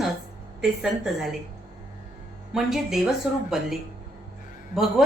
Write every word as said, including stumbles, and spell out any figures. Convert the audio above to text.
ते संत झाले, म्हणजे देवस्वरूप बनले. भगवत.